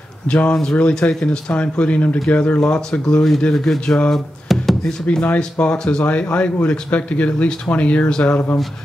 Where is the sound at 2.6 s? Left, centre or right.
Centre.